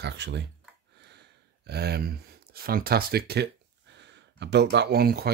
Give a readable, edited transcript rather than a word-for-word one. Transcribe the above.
actually. It's fantastic kit. I built that one quite